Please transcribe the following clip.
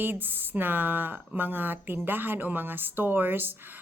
Na mga tindahan o mga stores.